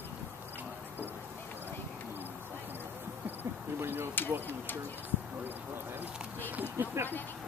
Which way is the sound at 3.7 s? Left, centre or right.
Right.